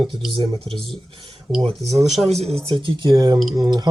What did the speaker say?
Дозиметр. От. Залишається тільки.